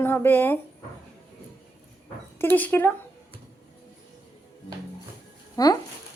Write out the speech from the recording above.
হবে 30 কিলো। হুম।